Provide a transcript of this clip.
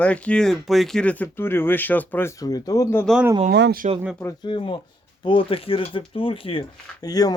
По якій рецептурі ви зараз працюєте. От на даний момент зараз ми працюємо по такій рецептурці. Є.